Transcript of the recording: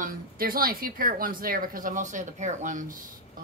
There's only a few parrot ones there because I mostly have the parrot ones.